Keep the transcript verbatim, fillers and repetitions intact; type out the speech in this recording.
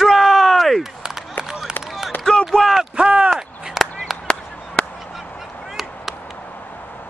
Drive! Good work, Pack!